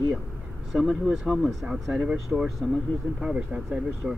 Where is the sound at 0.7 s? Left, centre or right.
Centre.